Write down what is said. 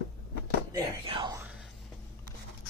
There we go.